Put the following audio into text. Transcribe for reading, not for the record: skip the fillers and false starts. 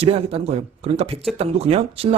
지배하겠다는 거예요. 그러니까 백제 땅도 그냥 신라.